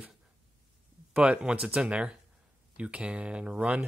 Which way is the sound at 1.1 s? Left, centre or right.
Centre.